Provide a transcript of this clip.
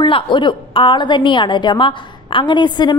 ഒരു ആള് തന്നെയാണ് രമ. അങ്ങനെ സിനിമ.